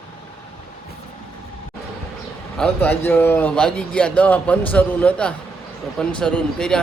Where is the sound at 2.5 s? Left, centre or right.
Centre.